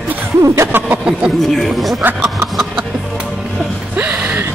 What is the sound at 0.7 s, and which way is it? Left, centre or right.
Speech, right.